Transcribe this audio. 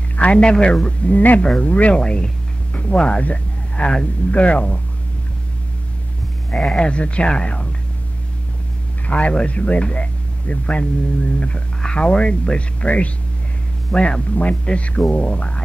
I never, never really was a girl as a child. I was with, when Howard was first went to school.